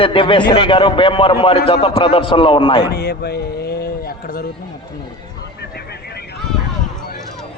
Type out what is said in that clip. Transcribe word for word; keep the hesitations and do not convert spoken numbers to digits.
దివ్యశ్రీ గారు, భీమవరం వారి జత ప్రదర్శనలో ఉన్నాయి. ఏ ఏ ఎక్కడ జరుగుతుందో మొత్తం.